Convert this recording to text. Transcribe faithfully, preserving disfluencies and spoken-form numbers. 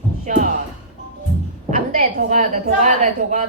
샷. 안 돼, 더 가야 돼, 더 가야 돼, 더 가야 돼.